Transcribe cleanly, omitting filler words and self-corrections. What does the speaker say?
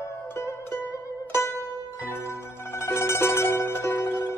(no speech)